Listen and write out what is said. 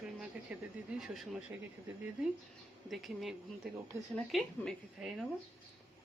মাকে খেতে দিয়ে দিই, শ্বশুরমশাইকে খেতে দিয়ে দিই। দেখি মেয়ে ঘুম থেকে উঠেছে নাকি, মেয়েকে খাইয়ে নেবো।